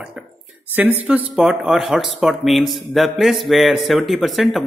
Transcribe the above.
Sensitive spot or hotspot means the place where 70% of